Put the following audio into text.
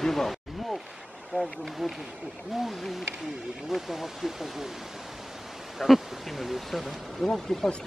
Но с каждым годом все хуже и хуже. Ну в этом вообще позор. Коробку кинули и все, да? Коробки.